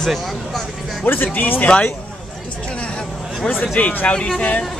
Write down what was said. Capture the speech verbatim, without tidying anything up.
What does the D stand Right? for? What is the D? Chow D fan?